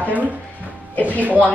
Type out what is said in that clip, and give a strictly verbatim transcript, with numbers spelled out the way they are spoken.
If people want.